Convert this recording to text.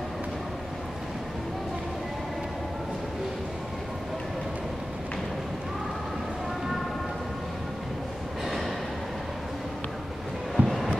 (no speech)